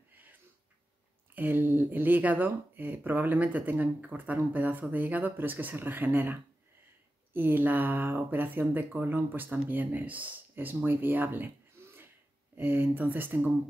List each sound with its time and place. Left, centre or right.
1.3 s speech: right